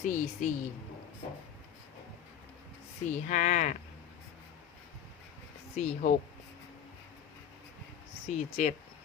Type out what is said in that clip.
44 45 46 47